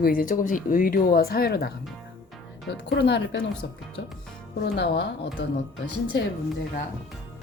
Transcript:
그리고 이제 조금씩 의료와 사회로 나갑니다. 코로나를 빼놓을 수 없겠죠. 코로나와 어떤 신체의 문제가.